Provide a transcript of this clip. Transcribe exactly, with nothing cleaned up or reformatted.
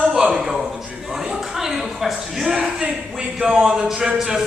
Why we go on the trip, Ronnie? What kind of a question is that? You think we go on the trip to